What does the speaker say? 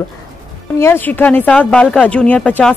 Junior Shikha Nishad Balika junior 50।